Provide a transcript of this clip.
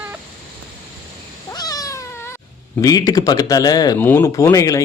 வீட்டுக்கு பக்கத்தால 3 பூனைகளை.